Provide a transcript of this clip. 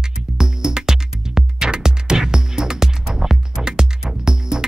(no speech)